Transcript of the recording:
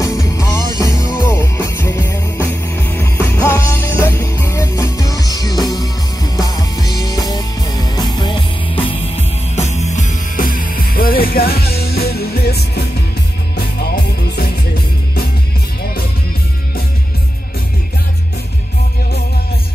Argue or pretend. Honey, let me introduce you to my redneck friend. Well, they got a little list, all those things they wanna prove. They got you on your ass.